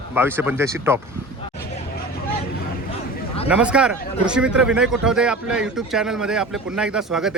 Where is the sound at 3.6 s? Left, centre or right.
Centre.